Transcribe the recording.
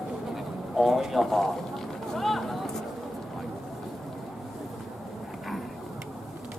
On your mark.